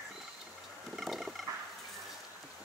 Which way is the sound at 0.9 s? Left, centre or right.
Centre.